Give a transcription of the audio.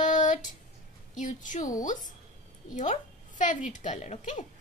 But you choose your favorite color, okay?